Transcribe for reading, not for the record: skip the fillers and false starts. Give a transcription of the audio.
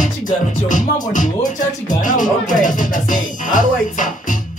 Chigaro cheumambo ndiwo chachigara. Unotoita sei? Alright.